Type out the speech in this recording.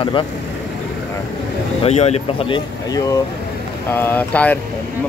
र यो अहिले प्रहरीले यो टायर।